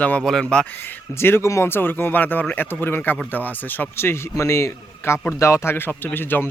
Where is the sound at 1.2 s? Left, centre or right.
Left.